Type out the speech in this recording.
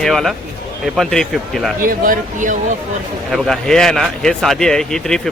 हे वाला, हे पण 350ला. ये वर्क किया हुआ 450. हे बघा, हे आहे ना, हे साधी आहे, ही 350.